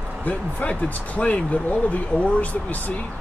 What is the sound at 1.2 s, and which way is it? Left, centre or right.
Speech, left.